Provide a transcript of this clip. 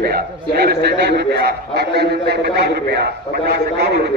रुपया, 46 47 रुपया, 48 49 50 रुपया, 50 51 रुपया।